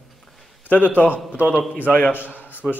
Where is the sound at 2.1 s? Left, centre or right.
Right.